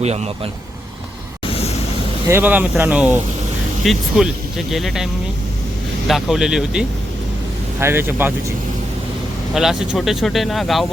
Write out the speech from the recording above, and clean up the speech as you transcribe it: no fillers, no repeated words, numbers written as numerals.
बघूया मग आपण. हे बघा मित्रांनो, तीच स्कूल जे गेले टाईम मी दाखवलेली होती हायवेच्या बाजूची. मला असे छोटे छोटे ना गाव.